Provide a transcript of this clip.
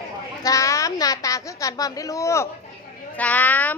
สาม หน้าตาคือกันพร้อมเด้อลูก สาม